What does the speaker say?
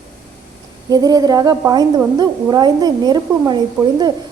எதிரெதிராக பாய்ந்து வந்து உராய்ந்து நெருப்பு மழை பொழிந்து.